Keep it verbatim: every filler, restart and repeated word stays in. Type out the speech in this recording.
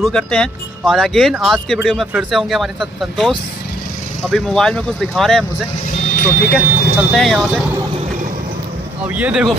शुरू करते हैं। और अगेन आज के वीडियो में फिर से होंगे हमारे साथ संतोष। अभी मोबाइल में कुछ दिखा रहे हैं मुझे, तो ठीक है चलते हैं यहाँ से। अब ये देखो।